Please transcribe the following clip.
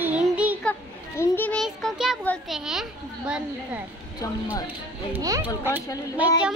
हिंदी में इसको क्या बोलते हैं? बंतर। चम्मच। हैं?